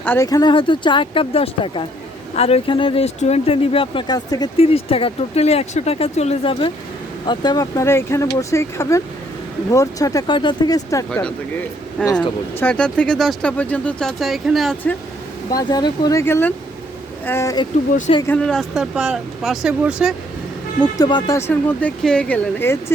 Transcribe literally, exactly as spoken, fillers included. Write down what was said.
আর এখানে হয়তো চা এক কাপ দশ টাকা, আর ওইখানে রেস্টুরেন্টে নিবে আপনার কাছ থেকে তিরিশ টাকা, টোটালি একশো টাকা চলে যাবে। অতএব আপনারা এখানে বসেই খাবেন। ভোর ছটা কয়টা থেকে স্টার্ট করেন? ছয়টা থেকে হ্যাঁ, দশটা পর্যন্ত। ছয়টা থেকে দশটা পর্যন্ত চাচা এখানে আছে। বাজারও করে গেলেন, আহ, একটু বসে এখানে রাস্তার পা- পাশে বসে মুক্ত বাতাসের মধ্যে খেয়ে গেলেন। এর চেয়ে।